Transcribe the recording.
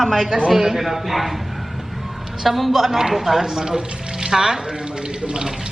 Kamay kasi Oo, lagyan natin sa munggo ano bukas? Manok. Ha? Lagyan ng maliit yung manok.